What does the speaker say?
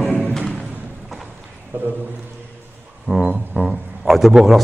No. Ale to bylo.